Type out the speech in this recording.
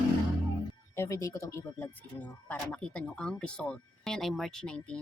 Everyday ko tong i-vlog sa inyo para makita nyo ang result. Ngayon ay March 19.